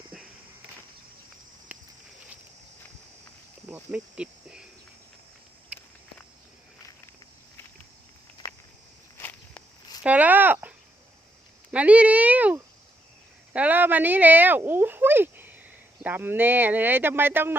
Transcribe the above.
บวบไม่ติด โทโร่ มานี่เร็ว โทโร่มานี่เร็วอู้ย ดำแน่เลยทำไมต้อง